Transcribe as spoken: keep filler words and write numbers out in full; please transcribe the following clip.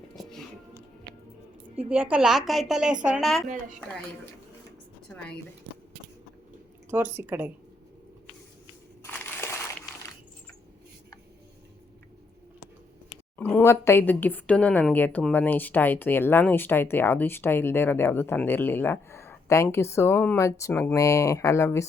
ಇದು ಯಾಕ ಲಾಕ್ ಆಯ್ತಲ್ಲ ಸ್ವರ್ಣ? ಚೆನ್ನಾಗಿದೆ. ತೋರಿಸಿ ಕಡೆಗೆ. ಮೂವತ್ತೈದು ಗಿಫ್ಟೂ ನನಗೆ ತುಂಬಾ ಇಷ್ಟ ಆಯಿತು, ಎಲ್ಲನೂ ಇಷ್ಟ ಆಯಿತು. ಯಾವುದು ಇಷ್ಟ ಇಲ್ಲದೆ ಇರೋದು ಯಾವುದು ತಂದಿರಲಿಲ್ಲ. Thank you so much ಮಗನೇ, I love you.